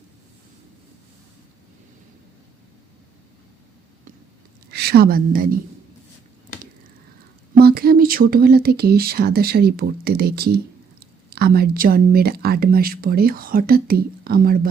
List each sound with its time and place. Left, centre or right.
4.7 s a woman's voice: right
7.6 s speech: right